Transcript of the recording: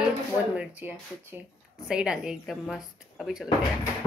बहुत मिर्ची है सच्ची, सही डाली एकदम मस्त। अभी चलते हैं।